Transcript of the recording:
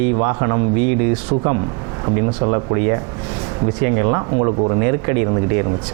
வாகனம், வீடு, சுகம் அப்படின்னு சொல்லக்கூடிய விஷயங்கள்லாம் உங்களுக்கு ஒரு நெருக்கடி இருந்துக்கிட்டே இருந்துச்சு.